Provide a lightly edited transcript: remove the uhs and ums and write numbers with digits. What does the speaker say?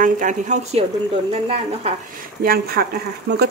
การที่เฮาเคี่ยวดนๆ นานๆ เนาะค่ะ อย่างผักนะคะ มันก็